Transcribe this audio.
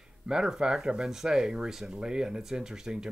Matter of fact, I've been saying recently, and it's interesting to